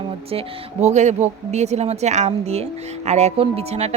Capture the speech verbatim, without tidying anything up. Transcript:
হচ্ছে ভোগে ভোগ দিয়েছিলাম হচ্ছে আম দিয়ে। আর এখন বিছানাটা।